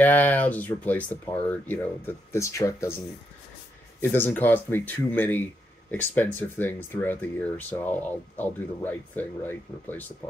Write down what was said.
Yeah, I'll just replace the part. You know, this truck doesn't cost me too many expensive things throughout the year, so I'll do the right thing, right, replace the part.